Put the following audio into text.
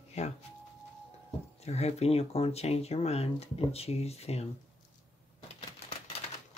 Yeah. They're hoping you're going to change your mind and choose them.